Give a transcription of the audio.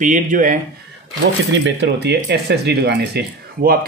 जो है वो कितनी बेहतर होती है SSD लगाने से, वो आपके।